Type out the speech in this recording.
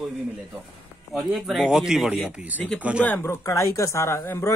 कोई भी मिले तो। और ये एक वैरायटी ये बहुत ही बढ़िया पीस है, देखिए, पूरा कढ़ाई का सारा।